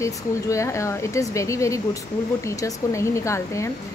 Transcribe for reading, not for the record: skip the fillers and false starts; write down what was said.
School जो है it is very very good school. वो टीचर्स को नहीं निकालते हैं।